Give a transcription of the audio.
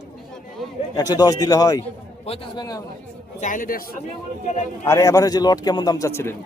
110 দিলে হয়? চাইলে 150। আর এভারেজে লট কেমন দাম চাচ্ছিলেন?